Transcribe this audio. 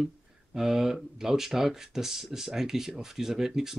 Lautstark, dass es eigentlich auf dieser Welt nichts